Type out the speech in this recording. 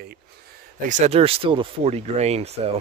Like I said, they're still the 40 grain, so.